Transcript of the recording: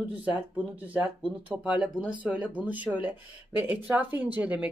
Düzelt, bunu düzelt, bunu toparla, buna söyle, bunu şöyle ve etrafı incelemek.